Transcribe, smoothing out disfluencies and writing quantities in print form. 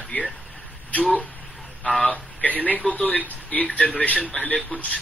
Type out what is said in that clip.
है जो कहने को तो एक जनरेशन पहले कुछ।